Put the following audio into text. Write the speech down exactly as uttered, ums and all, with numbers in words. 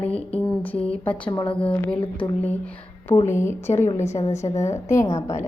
ഇഞ്ചി, പച്ചമുളക്, വെളുത്തുള്ളി, പുളി, ചെറിയുള്ളി ചതച്ചത്, തേങ്ങാപ്പാൽ.